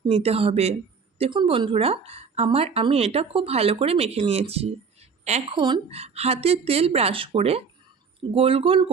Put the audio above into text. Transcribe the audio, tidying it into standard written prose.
নিতে হবে। দেখুন বন্ধুরা, আমি এটা খুব ভালো করে মেখে নিয়েছি। এখন হাতে তেল ব্রাশ করে গোল গোল।